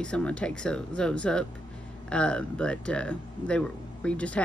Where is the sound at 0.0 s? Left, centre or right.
Centre.